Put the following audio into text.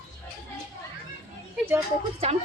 এই জল কখন চান।